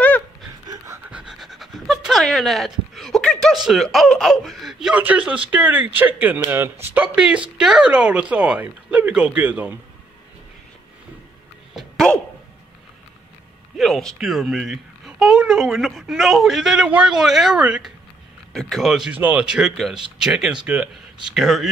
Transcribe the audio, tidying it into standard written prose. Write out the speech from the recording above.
I'm tired of that. Okay, that's it. Oh, you're just a scared chicken, man. Stop being scared all the time. Let me go get them. Boom! You don't scare me. Oh, no, no, no, it didn't work on Eric. Because he's not a chicken. Chickens get scared.